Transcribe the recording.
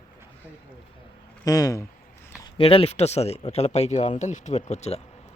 ఈడ లిఫ్ట్ వస్తుంది. ఒకవేళ పైకి కావాలంటే లిఫ్ట్ పెట్టుకోవచ్చు ఈడ.